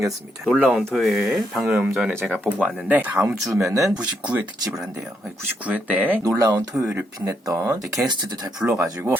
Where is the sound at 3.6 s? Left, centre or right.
Right.